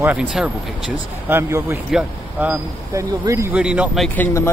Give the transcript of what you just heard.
Or having terrible pictures, we can go. Then you're really, really not making the